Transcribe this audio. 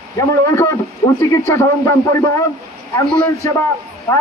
যেমন ঔষধ ও চিকিৎসা সরঞ্জাম পরিবহন, অ্যাম্বুলেন্স সেবা, ফায়ার।